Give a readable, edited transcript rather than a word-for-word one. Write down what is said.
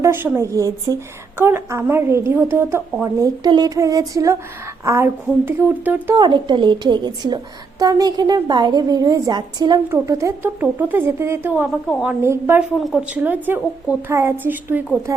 সময় গিয়েছি, কারণ আমার রেডি হতে হতে অনেকটা লেট হয়ে গেছিলো আর ঘুম থেকে উঠতে উঠতেও অনেকটা লেট হয়ে গেছিলো। তো আমি এখানে বাইরে বেরিয়ে যাচ্ছিলাম টোটোতে। তো টোটোতে যেতে যেতে ও আমাকে অনেকবার ফোন করছিল যে ও কোথায় আছিস, তুই কোথায়।